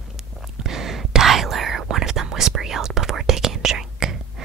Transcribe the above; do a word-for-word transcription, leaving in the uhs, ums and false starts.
Tyler, one of them whisper yelled before taking a drink.